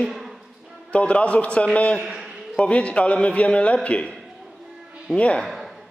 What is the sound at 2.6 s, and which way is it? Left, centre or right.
A man's voice, left.